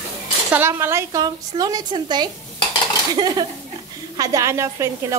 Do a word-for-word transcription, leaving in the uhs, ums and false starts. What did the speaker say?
Salam alaikum. شلونك انتي؟ هذا أنا friend كلا.